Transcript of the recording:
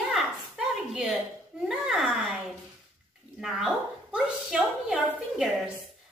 Yes, very good. 9. Now, please show me your fingers.